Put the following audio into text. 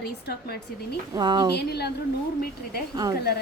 Restock ಮಾಡಿಸಿದೀನಿ. ಏನಿಲ್ಲ ಅಂದ್ರೂ 100 metre ಇದೆ ಈ ಕಲರ್.